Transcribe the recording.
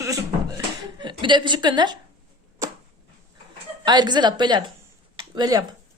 Bir de öpücük gönder. Hayır, güzel at, böyle at. Böyle yap.